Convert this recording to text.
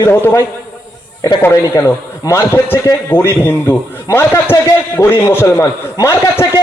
হতো ভাই? এটা করেনি কেন? মার খাচ্ছে কে? গরিব হিন্দু। মার খাচ্ছে কে? গরিব মুসলমান। মার খাচ্ছে কে?